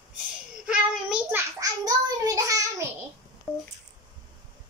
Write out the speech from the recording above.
Hammy meat mask. I'm going with Hammy.